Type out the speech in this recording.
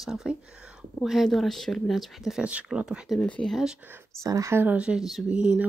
صافي. وهادو راه شفتوا البنات، وحده فيها الشكلاط وحده ما فيهاش. الصراحة راه جات زوينة.